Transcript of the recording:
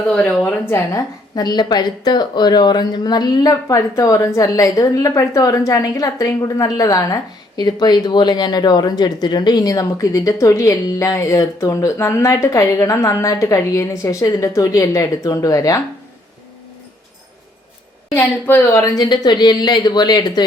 ഒരു ഓറഞ്ചാണ്. നല്ല പഴുത്ത ഒരു ഓറഞ്ച്, നല്ല പഴുത്ത ഓറഞ്ച് അല്ല ഇത്. നല്ല പഴുത്ത ഓറഞ്ച് ആണെങ്കിൽ അത്രയും കൂടി നല്ലതാണ്. ഇതിപ്പോൾ ഇതുപോലെ ഞാനൊരു ഓറഞ്ച് എടുത്തിട്ടുണ്ട്. ഇനി നമുക്ക് ഇതിന്റെ തൊലിയെല്ലാം എടുത്തുകൊണ്ട് നന്നായിട്ട് കഴുകണം. നന്നായിട്ട് കഴുകിയതിന് ശേഷം ഇതിന്റെ തൊലിയെല്ലാം എടുത്തുകൊണ്ട് വരാം. ഞാനിപ്പോൾ ഓറഞ്ചിന്റെ തൊലിയെല്ലാം ഇതുപോലെ എടുത്ത്.